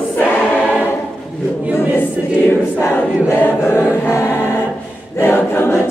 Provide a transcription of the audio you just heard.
Sad, you'll miss the dearest pal you ever had. There'll come a